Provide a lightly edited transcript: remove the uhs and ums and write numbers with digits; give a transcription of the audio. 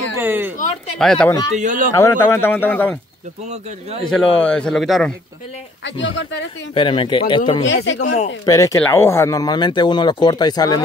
Ay, está bueno. Está bueno, está bueno, está bueno, está bueno, está bueno. Lo pongo cargado. Y se lo quitaron. Aquí voy a cortar esto. Espérenme que esto me... Pero es que la hoja normalmente uno lo corta y sale.